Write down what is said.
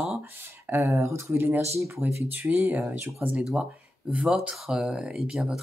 Retrouver de l'énergie pour effectuer, je croise les doigts, votre